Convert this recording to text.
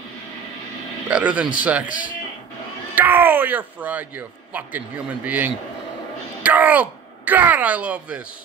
Better than sex. Go, you're fried, you fucking human being. Go! God, I love this.